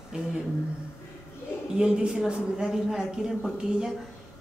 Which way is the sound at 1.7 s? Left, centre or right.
Centre.